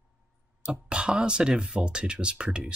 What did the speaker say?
A positive voltage was produced.